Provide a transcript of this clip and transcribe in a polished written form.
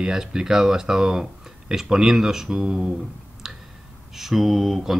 Ha explicado, ha estado exponiendo su